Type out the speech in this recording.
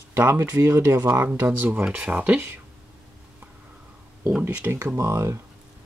Damit wäre der Wagen dann soweit fertig. Und ich denke mal,